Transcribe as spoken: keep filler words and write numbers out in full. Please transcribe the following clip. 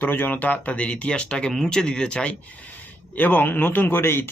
জনতা তাদের ইতিহাসটাকে মুছে দিতে চায় এবং নতুন করে।